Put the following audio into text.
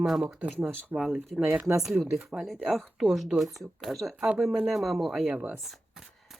Мамо, хто ж нас хвалить, на як нас люди хвалять? А хто ж, доцю? Каже, а ви мене, мамо, а я вас.